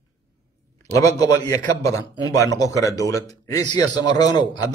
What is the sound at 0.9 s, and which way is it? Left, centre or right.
A man's voice, centre.